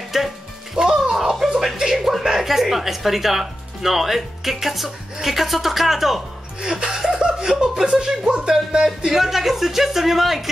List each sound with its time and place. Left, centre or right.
0.1 s music: centre
0.8 s music: right
1.6 s a sound: centre
2.0 s speech: centre
6.6 s speech: centre